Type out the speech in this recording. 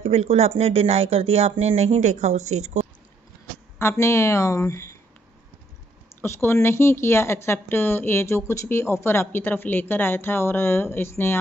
कि बिल्कुल आपने डिनाई कर दिया, आपने नहीं देखा उस चीज़ को, आपने उसको नहीं किया एक्सेप्ट। ये जो कुछ भी ऑफ़र आपकी तरफ लेकर आया था और इसने।